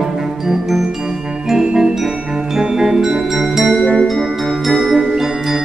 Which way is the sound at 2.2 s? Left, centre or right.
Right.